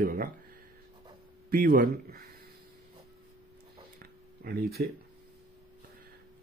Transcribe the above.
बघा, P1 आणि इथे.